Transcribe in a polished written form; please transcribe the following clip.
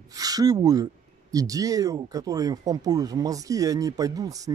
Вшивую идею, которую им впомпуют в мозги, и они пойдут с